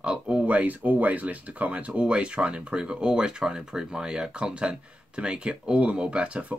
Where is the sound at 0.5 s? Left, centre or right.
Right.